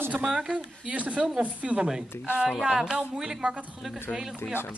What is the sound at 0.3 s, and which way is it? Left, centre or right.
Speech, centre.